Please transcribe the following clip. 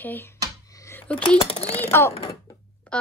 Okay. Okay. Oh.